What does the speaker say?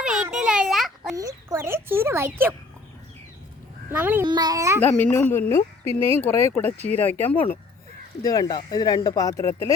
വീട്ടിലുള്ള കുറെ ചീര വയ്ക്കും നമ്മൾ. ഇതാ മിന്നും പൊന്നു പിന്നെയും കുറേ കൂടെ ചീര വയ്ക്കാൻ പോണു. ഇത് കണ്ടോ, ഇത് രണ്ട് പാത്രത്തിൽ.